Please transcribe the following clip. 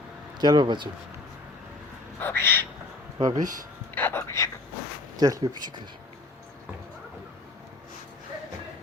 Gel babacığım. Babiş. Gel öpücük ver.